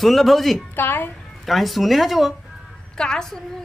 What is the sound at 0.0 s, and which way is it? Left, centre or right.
Speech, centre.